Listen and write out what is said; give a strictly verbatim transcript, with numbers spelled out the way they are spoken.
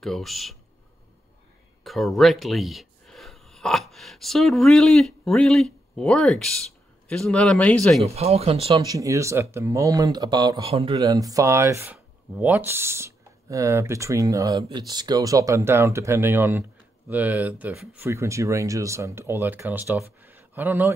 goes correctly. Ha! So it really, really works. Isn't that amazing? So power consumption is at the moment about a hundred and five watts. Uh, between uh, it goes up and down depending on the, the frequency ranges and all that kind of stuff. I don't know.